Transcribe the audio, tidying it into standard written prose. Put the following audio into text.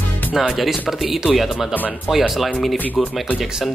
Nah, jadi seperti itu ya teman-teman. Oh ya, selain minifigur Michael Jackson